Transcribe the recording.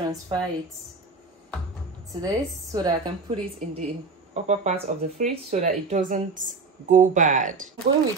Transfer it to this so that I can put it in the upper part of the fridge so that it doesn't go bad. I'm going with